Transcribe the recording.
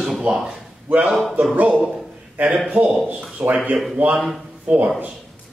A block? Well, the rope, and it pulls, so I get one force.